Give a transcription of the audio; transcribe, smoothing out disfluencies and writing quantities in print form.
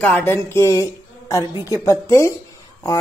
Garden के अरबी के पत्ते। और।